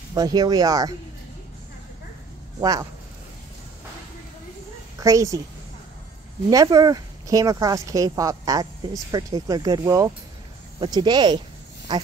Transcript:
But here we are. Wow. Crazy. Never came across K-pop at this particular Goodwill, but today I